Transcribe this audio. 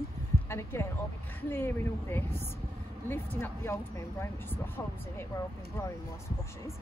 And again, I'll be clearing all this, lifting up the old membrane, which has got holes in it where I've been growing my squashes.